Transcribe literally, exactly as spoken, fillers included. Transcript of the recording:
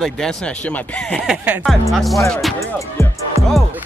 Like dancing, I shit my pants. Whatever. Hurry up. Yeah. Go.